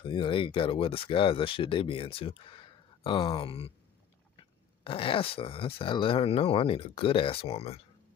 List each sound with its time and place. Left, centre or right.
0.0 s speech: left